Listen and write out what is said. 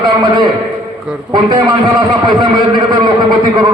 मध्ये कोणत्याही माणसाला असा पैसा मिळत नाही की तो लोकपती करोड.